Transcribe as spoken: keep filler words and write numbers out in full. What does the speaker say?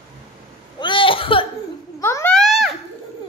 મમ્મા.